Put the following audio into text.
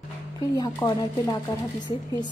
फिर यहाँ कॉर्नर पे लाकर हम इसे फिर